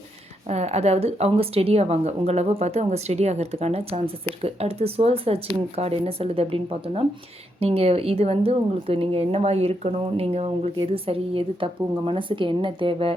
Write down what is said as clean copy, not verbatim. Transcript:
அதாவது அவங்க ஸ்டெடி ஆவாங்க. உங்கள் லவ்வை பார்த்து அவங்க ஸ்டெடி ஆகிறதுக்கான சான்சஸ் இருக்குது. அடுத்து soul searching card என்ன சொல்லுது அப்படின்னு பார்த்தோம்னா, நீங்கள் இது வந்து உங்களுக்கு நீங்கள் என்னவா இருக்கணும், நீங்கள் உங்களுக்கு எது சரி எது தப்பு, உங்கள் மனசுக்கு என்ன தேவை.